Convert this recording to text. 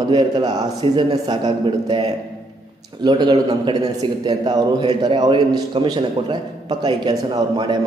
ಮದುವೆ ಇರುತ್ತಲ್ಲ, ಆ ಸೀಸನ್ನೇ ಸಾಕಾಗಿಬಿಡುತ್ತೆ, ಲೋಟಗಳು ನಮ್ಮ ಕಡೆಯಿಂದ ಸಿಗುತ್ತೆ ಅಂತ ಅವರು ಹೇಳ್ತಾರೆ. ಅವರಿಗೆ ಒಂದಿಷ್ಟು ಕಮಿಷನ್ ಕೊಟ್ಟರೆ ಪಕ್ಕ ಈ ಕೆಲಸನ ಅವ್ರು ಮಾಡೇ.